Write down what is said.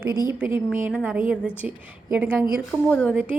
பெரிய பெரிய மீன் நிறைய இருந்துச்சு. எனக்கு அங்கே இருக்கும்போது வந்துட்டு.